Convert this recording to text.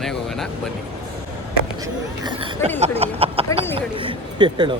ಮನೆಗೆ ಹೋಗೋಣ ಬನ್ನಿ. ಕೊಡಿಲಿ ಕೊಡಿಲಿ ಕೊಡಿಲಿ ಕೊಡಿಲಿ. ಹೇಳು.